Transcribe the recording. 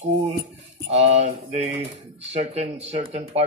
School, the certain parts.